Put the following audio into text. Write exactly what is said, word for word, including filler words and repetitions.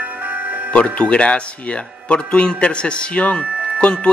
Por tu gracia, por tu intercesión, con tu